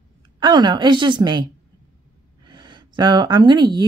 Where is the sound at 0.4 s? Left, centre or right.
Centre.